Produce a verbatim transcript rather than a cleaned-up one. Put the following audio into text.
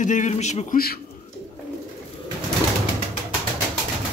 Devirmiş bir kuş.